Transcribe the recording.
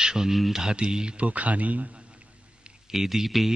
সন্ধ্যা দীপখানি এ দ্বীপে।